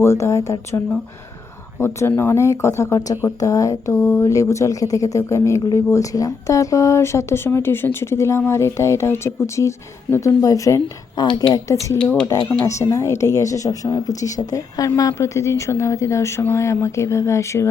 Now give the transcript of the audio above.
বলতে হয় তার জন্য, ওর জন্য অনেক কথা খরচা করতে হয়। তো লেবু জল খেতে খেতে ওকে আমি এগুলোই বলছিলাম। তারপর 7টার সময় টিউশন ছুটি দিলাম। আর এটা এটা হচ্ছে পুচির নতুন বয়ফ্রেন্ড। আগে একটা ছিল, ওটা এখন আসে না, এটাই আসে সবসময় পুচির সাথে। আর মা প্রতিদিন সন্ধ্যাবাতি দেওয়ার সময় আমাকে এভাবে আশীর্বাদ।